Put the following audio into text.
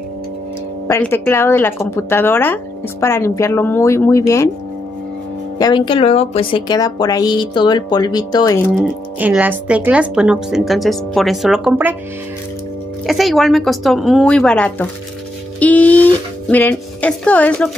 Para el teclado de la computadora, es para limpiarlo muy muy bien. Ya ven que luego pues se queda por ahí todo el polvito en las teclas. Bueno, pues entonces por eso lo compré. Ese igual me costó muy barato. Y miren, esto es lo que